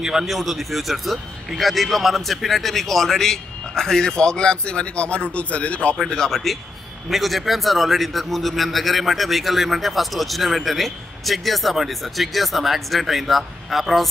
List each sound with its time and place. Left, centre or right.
0.0 s a man's voice: centre; by 5.9 s left
5.9 s a man's voice: centre